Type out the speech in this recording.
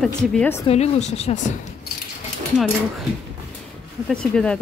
Это тебе, стой, или лучше сейчас. Малюх. Это тебе, да, это.